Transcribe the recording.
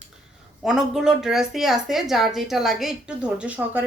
অনেকগুলো ড্রেসই আছে, যার যেটা লাগে একটু ধৈর্য সহকারে।